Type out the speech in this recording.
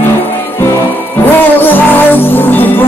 Roll the eyes.